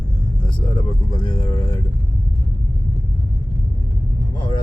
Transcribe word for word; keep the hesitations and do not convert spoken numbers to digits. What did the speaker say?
Nasıl araba kullanıyorlar oralarda. Ama orada.